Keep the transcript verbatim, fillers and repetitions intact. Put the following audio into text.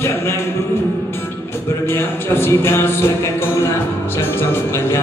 ပြနိုင်ဘူး။ ဗရမ ကျောက်စီတာဆွဲကကုန်းလာချက်တော့မရ။